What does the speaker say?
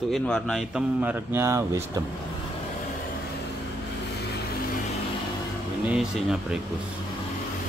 In warna hitam, mereknya Wisdom. Ini isinya Bregus.